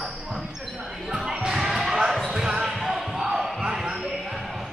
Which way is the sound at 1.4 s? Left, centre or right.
Centre.